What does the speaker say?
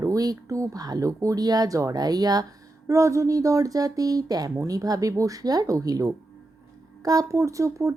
একটু ভালো করিয়া জড়াইয়া রজনী দরজাতেই তেমনইভাবে বসিয়া রহিল। কাপড় চোপড়।